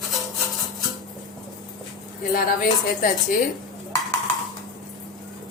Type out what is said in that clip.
எல்லா ரவையும் சேர்த்தாச்சு.